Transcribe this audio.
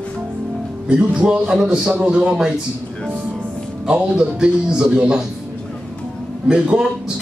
May you dwell under the shadow of the Almighty all the days of your life. May God.